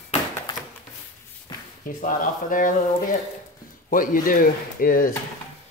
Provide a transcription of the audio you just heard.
Can you slide off of there a little bit? What you do is